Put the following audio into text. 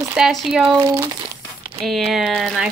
Pistachios, and I